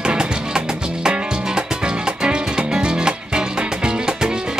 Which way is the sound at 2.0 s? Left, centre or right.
Right.